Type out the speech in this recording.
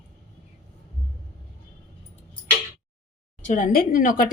చూడండి, నేను ఒకటి.